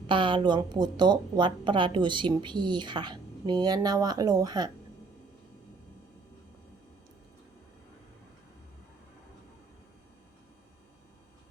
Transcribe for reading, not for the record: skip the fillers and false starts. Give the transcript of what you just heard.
ตาหลวงปู่โต๊ะวัดประดู่ฉิมพีค่ะ เนื้อนวโลหะ